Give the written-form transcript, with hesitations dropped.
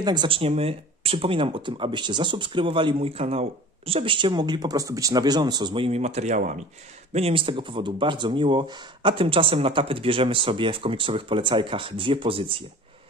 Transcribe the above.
Jednak zaczniemy. Przypominam o tym, abyście zasubskrybowali mój kanał, żebyście mogli po prostu być na bieżąco z moimi materiałami. Będzie mi z tego powodu bardzo miło, a tymczasem na tapet bierzemy sobie w komiksowych polecajkach dwie pozycje.